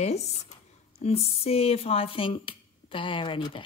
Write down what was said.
And see if I think they're any better.